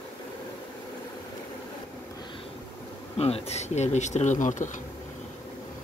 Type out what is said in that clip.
Evet, yerleştirelim artık.